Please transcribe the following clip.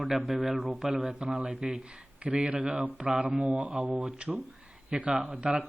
70,000 రూపాయల వేతనాలు అయితే కెరీర్గా ప్రారంభం అవ్వవచ్చు. ఇక.